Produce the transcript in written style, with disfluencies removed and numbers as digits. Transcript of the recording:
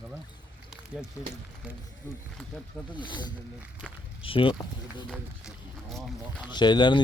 Gel şöyle, dur, dışarı çıkardın mı perdeleri? Şu Perdeleri çıkardın. Şeylerini.